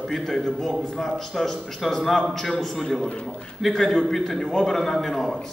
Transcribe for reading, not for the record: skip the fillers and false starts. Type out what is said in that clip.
Pita i da Bog zna šta zna u čemu sudjelujemo. Ni kad je u pitanju obrana, ni novac.